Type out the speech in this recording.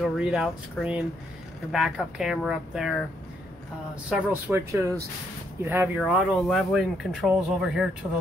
Readout screen, your backup camera up there, several switches. You have your auto leveling controls over here to the